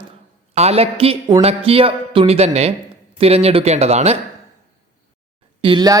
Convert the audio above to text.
അലക്കി ഉണക്കിയ തുണി തന്നെ തിരഞ്ഞെടുക്കേണ്ടതാണ്. ഇല്ല.